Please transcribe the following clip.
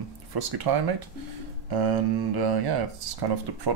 First guitar I made, and yeah, it's kind of the